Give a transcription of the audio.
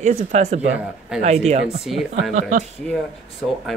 It's possible. Yeah, and as you can see, I'm right here, so I'm.